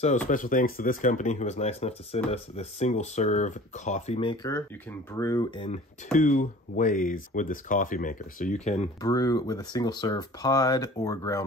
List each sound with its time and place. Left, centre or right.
0.3 s speech: left; by 5.7 s centre
6.1 s speech: left
9.0 s speech: centre